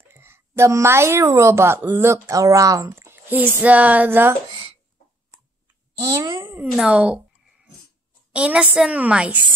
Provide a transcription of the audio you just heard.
The mighty robot looked around. He saw the innocent mice.